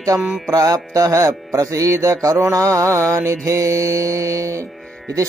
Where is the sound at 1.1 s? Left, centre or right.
Right.